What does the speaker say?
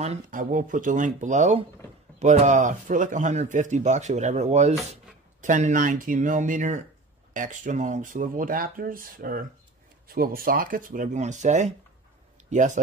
I will put the link below, but for like 150 bucks or whatever it was, 10 to 19 millimeter extra long swivel adapters or swivel sockets, whatever you want to say. Yes, I